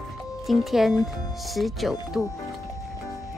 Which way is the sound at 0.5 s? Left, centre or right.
Centre.